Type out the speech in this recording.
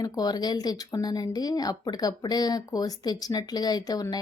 నేను కూరగాయలు తెచ్చుకున్నానండి. అప్పటికప్పుడే కోసి తెచ్చినట్లుగా అయితే ఉన్నాయి.